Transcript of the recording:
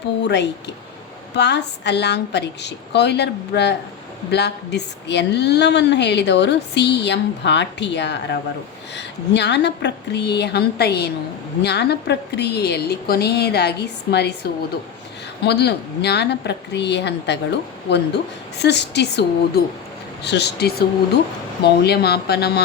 ಪೂರೈಕೆ, pass along ಪರೀಕ್ಷೆ, ಕೊಯ್ಲರ್ block disc ಎಲ್ಲವನ್ನು ಹೇಳಿದವರು CM ಭಾಟಿಯಾರವರು. ಜ್ಞಾನ ಪ್ರಕ್ರಿಯೆಯ ಹಂತ ಏನು? ಜ್ಞಾನ ಪ್ರಕ್ರಿಯೆಯಲ್ಲಿ ಕೊನೆಯದಾಗಿ ಸ್ಮರಿಸುವುದು. ಮೊದಲು ಜ್ಞಾನ ಪ್ರಕ್ರಿಯೆಯ ಹಂತಗಳು: ಒಂದು, ಸೃಷ್ಟಿಸುವುದು, ಮೌಲ್ಯಮಾಪನ.